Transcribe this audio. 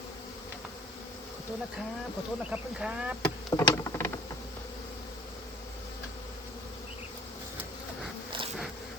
ขอโทษนะครับ ขอโทษนะครับเพื่อนครับ